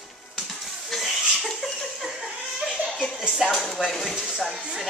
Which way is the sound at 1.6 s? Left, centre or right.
Centre.